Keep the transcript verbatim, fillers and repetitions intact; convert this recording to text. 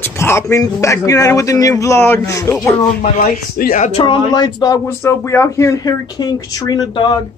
Popping back united with the new vlog. Turn on my lights. Yeah, turn on the lights, dog. What's up? We out here in Hurricane Katrina, dog.